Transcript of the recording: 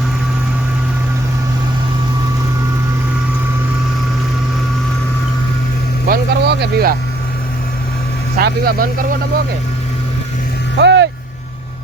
બંધ કરવો કે પીવા? ચા પીવા બંધ કરવો ડબ્બો કે? હોય.